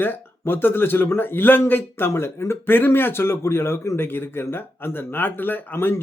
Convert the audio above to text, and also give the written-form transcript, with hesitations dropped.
மொத்தத்தில் சொல்ல போனால் இலங்கை தமிழன் என்று பெருமையாக சொல்லக்கூடிய அளவுக்கு இன்றைக்கு இருக்கின்ற அந்த நாட்டில் அமைஞ்ச.